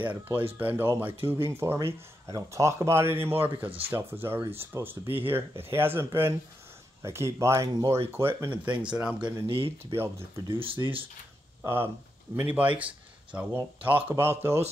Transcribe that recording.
Had a place bend all my tubing for me. I don't talk about it anymore because the stuff was already supposed to be here. It hasn't been. I keep buying more equipment and things that I'm going to need to be able to produce these Minibikes. So I won't talk about those.